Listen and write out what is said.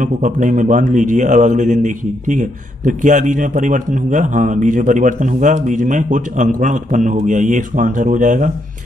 को कपड़े में बांध लीजिए, अब अगले दिन देखिए, ठीक है। तो क्या बीज में परिवर्तन होगा? हाँ, बीज में परिवर्तन होगा, बीज में कुछ अंकुरण उत्पन्न हो गया, ये इसका आंसर हो जाएगा।